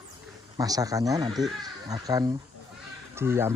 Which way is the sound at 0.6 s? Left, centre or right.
Centre.